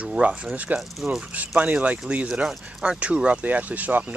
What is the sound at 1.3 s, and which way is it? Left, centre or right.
Speech, right.